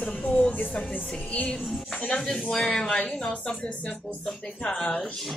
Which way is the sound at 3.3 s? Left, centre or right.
Left.